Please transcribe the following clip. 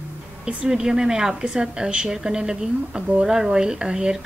इस वीडियो में मैं आपके साथ शेयर करने लगी हूँ अगोरा रॉयल हेयर।